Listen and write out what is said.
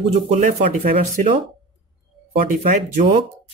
যোগ করলে 45 আসছিল, 45 যোগ।